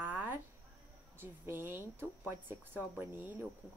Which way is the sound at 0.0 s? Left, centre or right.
Right.